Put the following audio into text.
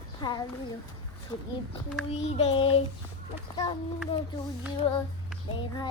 바로 저기 보이네. 어떤 저기로 내가.